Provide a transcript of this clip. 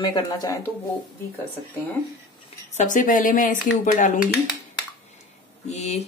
में करना चाहें तो वो भी कर सकते हैं। सबसे पहले मैं इसके ऊपर डालूंगी ये।